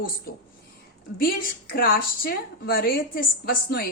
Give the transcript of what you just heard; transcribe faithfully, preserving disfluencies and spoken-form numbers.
Капусту. Більш краще варити з квасної.